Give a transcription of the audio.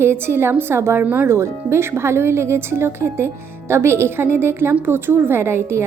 খেয়েছিলাম সাবার্মা রোল, বেশ ভালোই লেগেছিল খেতে। তবে এখানে দেখলাম প্রচুর ভ্যারাইটি।